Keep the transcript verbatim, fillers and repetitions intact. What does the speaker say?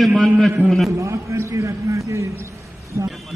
मन में खोना ला करके रखना है।